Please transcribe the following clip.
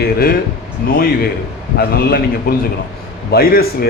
வேறு, நோய் வேறு. அது நல்லா நீங்கள் புரிஞ்சுக்கணும். வைரஸ் வேறு.